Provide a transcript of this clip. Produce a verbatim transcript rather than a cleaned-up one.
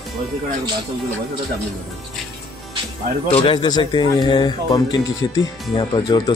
तो गाइस देख सकते हैं ये है पम्पकिन की खेती, यहाँ पर जोर तो।